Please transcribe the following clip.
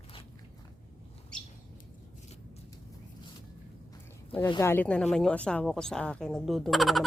Magagalit na naman yung asawa ko sa akin. Nagdudumi na naman.